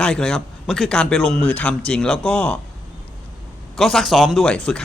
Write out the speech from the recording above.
ได้คืออะไรครับ มันคือการไปลงมือทำจริง แล้วก็ซักซ้อมด้วยฝึก